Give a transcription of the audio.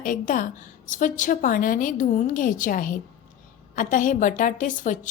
एकदा स्वच्छ पाण्याने धुवून घ्यायचे आहेत. आता हे बटाटे स्वच्छ.